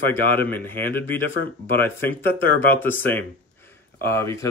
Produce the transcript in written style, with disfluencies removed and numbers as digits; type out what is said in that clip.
If I got them in hand, it'd be different, but I think that they're about the same. Because